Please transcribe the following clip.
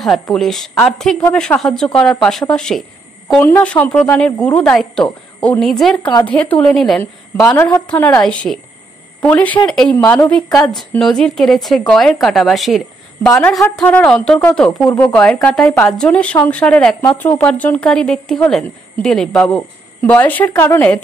হাট পুলিশ আর্থিকভাবে সাহায্য করার পাশাপাশি কন্যা সম্প্রদানের গুরু দায়িত্ব ও নিজের কাঁধে তুলে নিলেন বানারহাট থানার আইসি। পুলিশের এই মানবিক কাজ নজির কেড়েছে গয়েরকাটাবাসীর। বানারহাট থানার অন্তর্গত পূর্ব গয়েরকাটায় পাঁচজনের সংসারের একমাত্র উপার্জনকারী ব্যক্তি হলেন দিলীপবাবু। বয়সের কারণে।